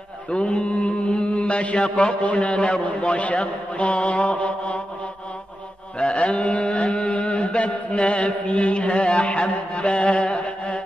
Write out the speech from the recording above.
ثم شققنا الأرض شقا فأنبتنا فيها حبا.